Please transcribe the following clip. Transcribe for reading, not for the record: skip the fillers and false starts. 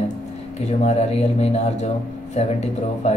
कि जो हमारा Realme Narzo 70 Pro 5।